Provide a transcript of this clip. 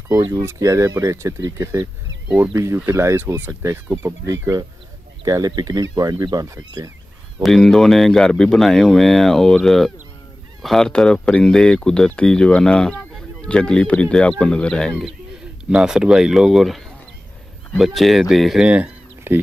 को यूज़ किया जाए बड़े अच्छे तरीके से और भी यूटिलाइज़ हो सकता है। इसको पब्लिक कह लें पिकनिक पॉइंट भी बन सकते हैं। परिंदों ने घर भी बनाए हुए हैं और हर तरफ परिंदे कुदरती जो है ना जंगली परिंदे आपको नज़र आएंगे। नासिर भाई लोग और बच्चे देख रहे हैं। ठीक।